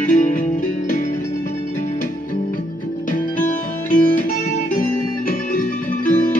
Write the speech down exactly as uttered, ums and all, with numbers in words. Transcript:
(no speech)